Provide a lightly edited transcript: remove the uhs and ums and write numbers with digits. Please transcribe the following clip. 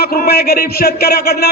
रुपये गरीब शेतकऱ्याकडनं.